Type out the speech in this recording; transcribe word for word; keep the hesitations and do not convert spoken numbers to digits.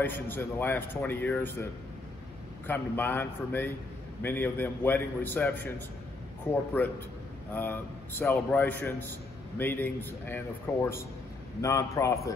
In the last twenty years that come to mind for me, many of them wedding receptions, corporate uh, celebrations, meetings, and of course, nonprofit.